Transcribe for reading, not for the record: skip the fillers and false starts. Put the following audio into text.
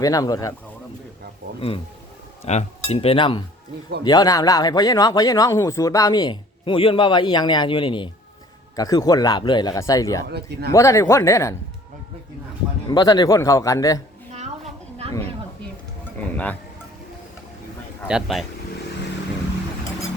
ไปนำรถครับ เขาน้ำด้วยครับผม อ่ะกินไปนำ เดี๋ยวน้ำลาบให้พ่อใหญ่น้องพ่อใหญ่น้องหูสูตรบ้ามีหูยื่นบ่ว่าอีหยังเนี่ยอยู่นี่นี่ก็คือคนลาบเลยแล้วก็ใส่เลียดบ่ทันได้คนเด้นั่น ไม่กินน้ำ บ่ทันได้คนเข้ากันเด้ หนาวน้องกินน้ำแดงของจริง นะจัดไป